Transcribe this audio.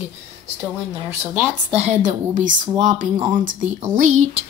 Still in there. So that's the head that we'll be swapping onto the Elite.